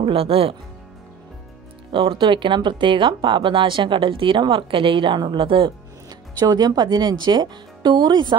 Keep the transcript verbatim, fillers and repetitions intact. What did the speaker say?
ഉള്ളത്. ഓർത്തു വെക്കണം പ്രത്യേകം, പാപനാശം കടൽ തീരം വർക്കലയിലാണുള്ളത്. ചോദ്യം പതിനഞ്ച്, ടൂറിസം.